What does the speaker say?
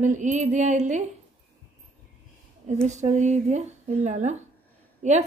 ಆಮೇಲೆ ಇ ಇದೆಯಾ ಇಲ್ಲಿ? ಇದಿಷ್ಟರಲ್ಲಿ ಇ ಇದೆಯಾ? ಇಲ್ಲ ಅಲ್ಲ. ಎಫ್.